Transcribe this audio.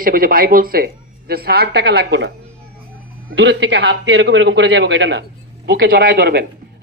যে ভাই বলছে যে স্যার টাকা লাগবে না, দূরের থেকে হাত দিয়ে এরকম এরকম করে যাবো, এটা না, বুকে জড়ায় ধরবেন।